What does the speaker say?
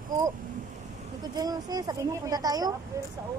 Ko. Dito dyan yung sis. Sabi mo, punta tayo. Sa.